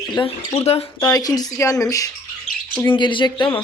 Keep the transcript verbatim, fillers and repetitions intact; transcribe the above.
Burada daha ikincisi gelmemiş. Bugün gelecekti ama.